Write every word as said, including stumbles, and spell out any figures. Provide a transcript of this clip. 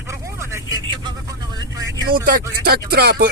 Заборгованості, якщо б ви виконували своє Ну так, так трапи,